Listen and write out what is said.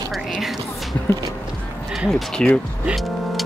For ants. I think it's cute.